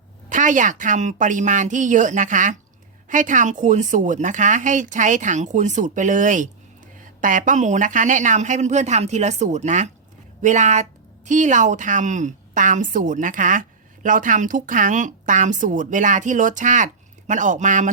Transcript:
ถ้าอยากทำปริมาณที่เยอะนะคะ ให้ทำคูณสูตรนะคะ ให้ใช้ถังคูณสูตรไปเลย แต่ป้าหมูนะคะ แนะนำให้เพื่อนๆทำทีละสูตรนะ เวลาที่เราทำตามสูตรนะคะ เราทำทุกครั้งตามสูตร เวลาที่รสชาติมันออกมามัน